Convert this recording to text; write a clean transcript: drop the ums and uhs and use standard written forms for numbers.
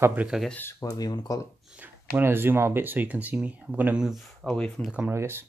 Fabric, I guess, whatever you want to call it. I'm going to zoom out a bit so you can see me. I'm going to move away from the camera, I guess.